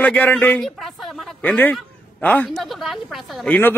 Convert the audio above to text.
Guarantee ఏంది? ఇన్నొద్దులు.